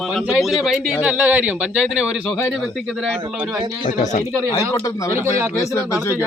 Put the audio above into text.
പഞ്ചായത്തിനെ ബൈൻഡ് ചെയ്യുന്ന അല്ല കാര്യം. പഞ്ചായത്തിനെ ഒരു സ്വകാര്യ വ്യക്തിക്കെതിരായിട്ടുള്ള ഒരു അന്യായത്തിനകത്ത് എനിക്കറിയാം. ആയിക്കോട്ടെ, എനിക്കറിയാം, ആ കേസിൽ നടത്തിയ.